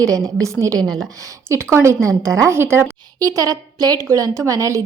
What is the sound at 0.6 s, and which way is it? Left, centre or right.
Speech, right.